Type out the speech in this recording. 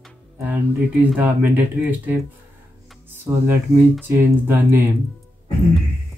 and it is the mandatory step. So let me change the name.